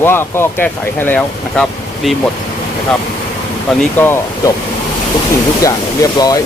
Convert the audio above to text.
ว่าก็แก้ไขให้แล้วนะครับ ดีหมดนะครับ ตอนนี้ก็จบทุกสิ่งทุกอย่างเรียบร้อย